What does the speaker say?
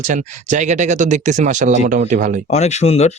জায়গাটাকে তো দেখতেছি মাশাআল্লাহ মোটামুটি ভালোই, অনেক সুন্দর।